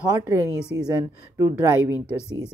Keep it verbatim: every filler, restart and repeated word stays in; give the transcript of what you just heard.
Hot rainy season to dry winter season.